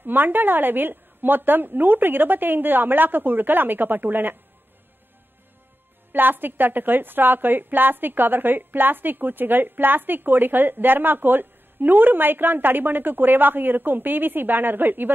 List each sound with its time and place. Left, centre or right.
0.0 s a woman's voice: right
6.1 s a woman's voice: right